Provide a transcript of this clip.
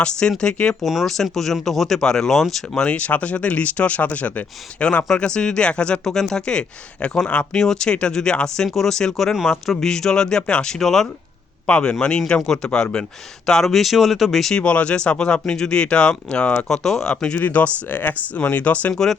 8 Saint থেকে 15 Saint পর্যন্ত হতে পারে লঞ্চ, মানে সাথে সাথে লিস্ট হওয়ার সাথে সাথে। এখন আপনার কাছে যদি 1000 টোকেন থাকে, এখন আপনি হচ্ছে এটা যদি 8 সেন্ট করেও সেল করেন, মাত্র $20 দিয়ে আপনি $80 পাবেন, মানে ইনকাম করতে পারবেন। তো আরও বেশি হলে তো বেশিই বলা যায়। সাপোজ আপনি যদি এটা কত, আপনি যদি 10 মানে 10 সেন্ট করে।